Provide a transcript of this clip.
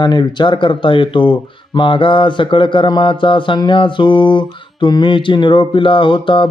विचार करता येतो. मागा सकळ कर्माचा संन्यासू तुम्हीची निरोपिला होता.